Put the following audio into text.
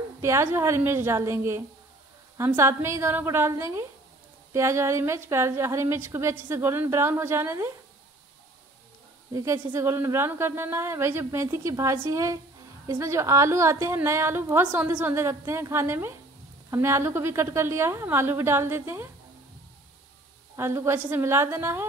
प्याज और हरी मिर्च डाल देंगे। हम साथ में ही दोनों को डाल देंगे, प्याज और हरी मिर्च। प्याज हरी मिर्च को भी अच्छे से गोल्डन ब्राउन हो जाने दें। देखिए अच्छे से गोल्डन ब्राउन कर लेना है। भाई जो मेथी की भाजी है, इसमें जो आलू आते हैं, नए आलू बहुत सौंधे सौंधे लगते हैं खाने में। हमने आलू को भी कट कर लिया है, हम आलू भी डाल देते हैं। आलू को अच्छे से मिला देना है।